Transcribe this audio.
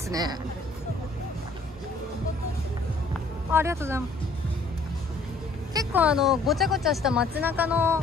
すね。ありがとうございます。結構ごちゃごちゃした街中の。